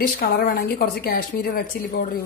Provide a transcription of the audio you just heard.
Dish colour വേണമെങ്കിൽ കുറച്ച് Kashmiri red chilli powder.